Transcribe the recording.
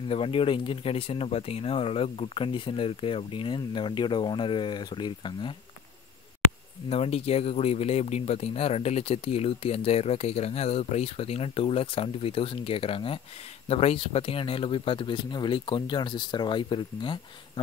இந்த வண்டியோட engine condition பார்த்தீங்கன்னா ஓரளவுக்கு குட் கண்டிஷனில் இருக்குது அப்படின்னு இந்த வண்டியோட ஓனர் சொல்லியிருக்காங்க. இந்த வண்டி கேட்கக்கூடிய விலை எப்படின்னு பார்த்தீங்கன்னா 2,75,000 ரூபா கேட்குறாங்க. அதாவது ப்ரைஸ் பார்த்தீங்கன்னா 2,75,000 கேட்குறாங்க. இந்த ப்ரைஸ் பார்த்தீங்கன்னா நேரில் போய் பார்த்து பேசுங்க, விலை கொஞ்சம் அனுசரிச்சு தர வாய்ப்பு இருக்குங்க.